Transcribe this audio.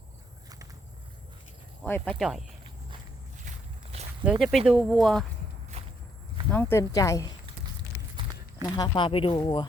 อ้อยป้าจ่อย เดี๋ยวจะไปดูวัว น้องเตือนใจ นะคะ พาไปดูวัว